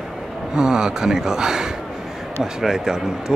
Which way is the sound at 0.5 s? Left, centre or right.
Centre.